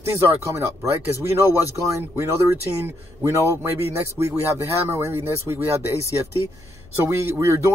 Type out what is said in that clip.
Things are coming up, right? Because we know what's going, we know the routine, we know maybe next week we have the hammer, maybe next week we have the ACFT. So we are doing.